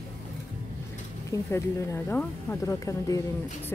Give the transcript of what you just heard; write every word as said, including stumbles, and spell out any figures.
كاين في هذا اللون هذا، هادو راه كانوا دايرين.